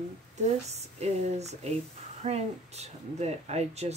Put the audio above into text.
This is a print that I just